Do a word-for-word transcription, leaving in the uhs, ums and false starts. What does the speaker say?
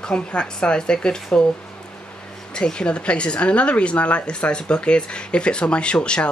Compact size, they're good for taking other places. And another reason I like this size of book is if it's on my short shelf.